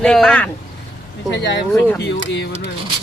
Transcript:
เลขบ้าน ไม่ใช่ยายผสม POA มาด้วย.